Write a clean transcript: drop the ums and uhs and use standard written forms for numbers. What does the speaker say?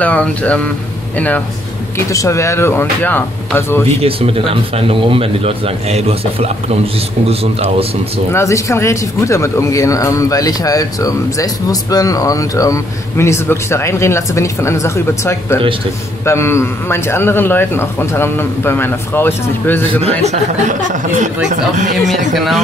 Und energetischer werde und ja, also. Wie gehst du mit den Anfeindungen um, wenn die Leute sagen, ey, du hast ja voll abgenommen, du siehst ungesund aus und so? Na, also ich kann relativ gut damit umgehen, weil ich halt selbstbewusst bin und mich nicht so wirklich da reinreden lasse, wenn ich von einer Sache überzeugt bin. Richtig. Bei manch anderen Leuten, auch unter anderem bei meiner Frau, ist jetzt nicht böse gemeint, die ist übrigens auch neben mir, genau.